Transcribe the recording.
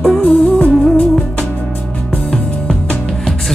Ooh.